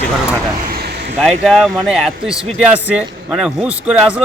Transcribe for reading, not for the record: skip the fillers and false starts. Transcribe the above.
ঘটনাটা গাড়িটা মানে এত স্পিডে আসছে, মানে হুঁশ করে আসলো।